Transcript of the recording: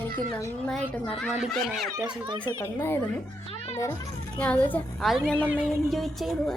എനിക്ക് നന്നായിട്ട് നിർമ്മാദിക്കാനായി അത്യാവശ്യം പൈസ തന്നായിരുന്നു. അന്നേരം ഞാൻ അത് വെച്ചാൽ ആദ്യം ഞാൻ നന്നായി എൻജോയ് ചെയ്തു.